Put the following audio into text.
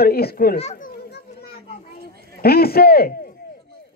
School. Bhise.